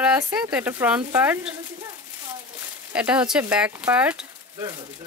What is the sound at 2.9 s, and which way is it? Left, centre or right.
Speech, centre.